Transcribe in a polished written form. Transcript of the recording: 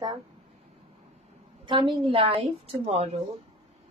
Coming live tomorrow.